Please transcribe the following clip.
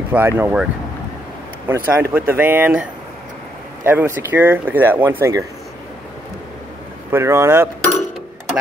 Pride in our work. When it's time to put the van, everyone's secure. Look at that, one finger. Put it on up.